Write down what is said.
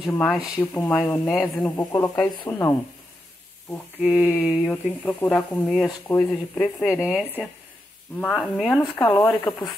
Demais, tipo maionese, não vou colocar isso não. Porque eu tenho que procurar comer as coisas de preferência menos calórica possível.